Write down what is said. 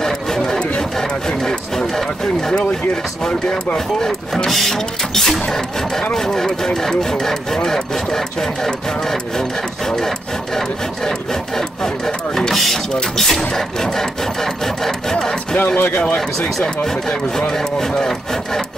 And I couldn't get it slowed. I couldn't really get it slowed down, but I fooled with the timing on it. I don't know what made me do it, but when it was running, I just started changing the timing and then she slowed it. You probably retarded. Yeah, it slowed it back down. Not like I like to see some of them, but they was running on.